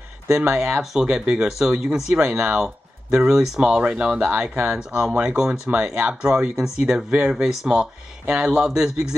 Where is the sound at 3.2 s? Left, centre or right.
Centre.